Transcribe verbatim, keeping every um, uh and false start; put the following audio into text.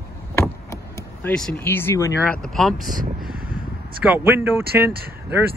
Nice and easy when you're at the pumps. It's got window tint. There's